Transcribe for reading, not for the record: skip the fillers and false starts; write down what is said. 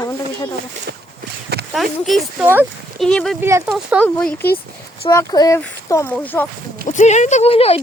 Воно так виглядало. Там такий столб, і ніби біля того стовбу якийсь чувак в тому жовтому. Оце реально так виглядає.